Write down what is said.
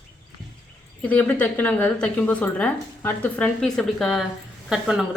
இது எப்படி தைக்கணுங்கிறது தைக்கும்போது சொல்கிறேன். அடுத்து ஃப்ரண்ட் பீஸ் எப்படி கட் பண்ணுங்கிறத.